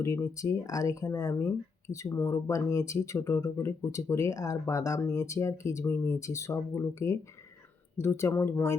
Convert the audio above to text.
নিচ্ছি। আর এখানে আমি কিছু মোরব্বা নিয়েছি ছোটো ছোটো করে কুচি করে, আর বাদাম নিয়েছি আর কিশমিশ নিয়েছি। সবগুলোকে 2 চামচ ময়দা।